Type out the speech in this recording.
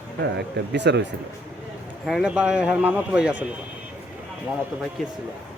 হ্যাঁ, একটা বিচার হয়েছিল। হ্যাঁ, হ্যাঁ, মামাতো ভাই আছে। মামাতো ভাই কে ছিল?